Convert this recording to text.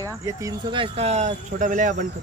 ये 300 का, इसका छोटा मिलेगा 150।